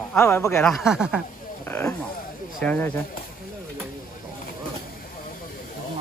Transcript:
200不给了。行行行。